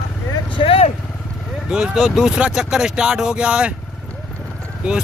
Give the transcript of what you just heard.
1 6। दोस्तों दूसरा चक्कर स्टार्ट हो गया है। दोस्तों।